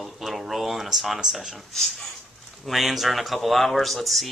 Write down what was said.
Little roll and a sauna session. Weigh-ins are in a couple hours. Let's see.